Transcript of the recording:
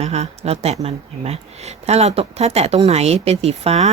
นะคะ เราแตะมันเห็นไหมถ้าแตะตรงไหนเป็นสีฟ้า